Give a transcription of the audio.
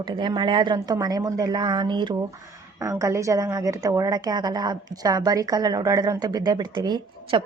ಮಳೆ ಆದ್ರಂತೂ ಮನೆ ಮುಂದೆಲ್ಲ ನೀರು ಗಲೀಜಾದಂಗೆ ಆಗಿರುತ್ತೆ, ಓಡಾಡೋಕ್ಕೆ ಆಗಲ್ಲ. ಬರೀ ಕಾಲಲ್ಲಿ ಓಡಾಡಿದ್ರಂತೂ ಬಿದ್ದೇ ಬಿಡ್ತೀವಿ.